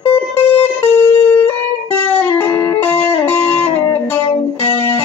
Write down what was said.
(no speech)